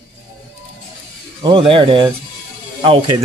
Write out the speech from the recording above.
Oh, there it is. Oh, okay.